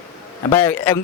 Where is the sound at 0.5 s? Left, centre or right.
Centre.